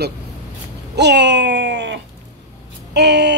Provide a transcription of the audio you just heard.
Look. Oh! Oh!